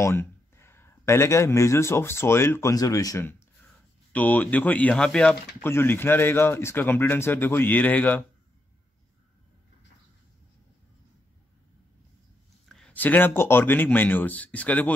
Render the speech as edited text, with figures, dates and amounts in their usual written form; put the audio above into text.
On. पहला क्या है, measures of soil conservation. तो देखो यहाँ पे आपको जो लिखना रहेगा इसका कंप्लीट आंसर देखो ये रहेगा। सेकंड आपको ऑर्गेनिक मैन्योर्स, इसका देखो।